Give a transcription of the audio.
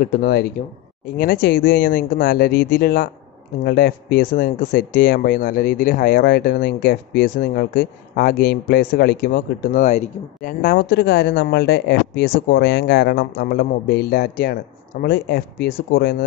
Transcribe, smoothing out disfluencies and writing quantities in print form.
കിട്ടുന്നതായിരിക്കും. ഇങ്ങനെ ചെയ്തു കഴിഞ്ഞാൽ നിങ്ങൾക്ക് നല്ല രീതിയിലുള്ള നിങ്ങളുടെ FPS നിങ്ങൾക്ക് സെറ്റ് ചെയ്യാൻ കഴിയും. നല്ല രീതിയിൽ ഹയർ ആയിട്ട് തന്നെ നിങ്ങൾക്ക് FPS നിങ്ങൾക്ക് ആ ഗെയിം പ്ലേസ് കളിക്കുമ്പോൾ കിട്ടുന്നതായിരിക്കും. രണ്ടാമത്തൊരു കാര്യം, നമ്മളുടെ FPS കുറയാൻ കാരണം നമ്മളുടെ മൊബൈൽ ഡാറ്റയാണ്. നമ്മൾ FPS കുറയുന്നത്.